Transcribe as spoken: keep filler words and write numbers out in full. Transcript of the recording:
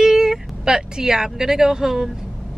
But yeah, I'm gonna go home.